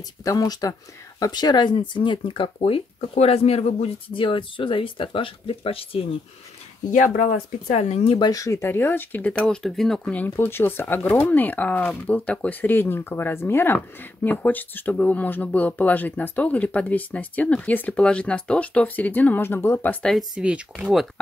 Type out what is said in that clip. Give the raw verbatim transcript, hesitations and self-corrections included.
Потому что вообще разницы нет никакой, какой размер вы будете делать, все зависит от ваших предпочтений. Я брала специально небольшие тарелочки для того, чтобы венок у меня не получился огромный, а был такой средненького размера. Мне хочется, чтобы его можно было положить на стол или подвесить на стену. Если положить на стол, то в середину можно было поставить свечку. Вот.